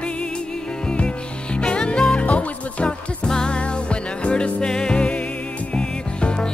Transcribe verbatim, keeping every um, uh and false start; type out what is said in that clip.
And I always would start to smile when I heard her say.